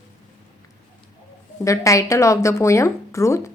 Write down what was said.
The title of the poem, Truth.